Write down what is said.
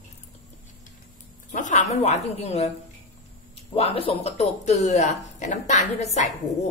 มะขามมันหวานจริงๆเลย หวานผสมกับตัวเกลือแต่น้ำตาลที่เราใส่โห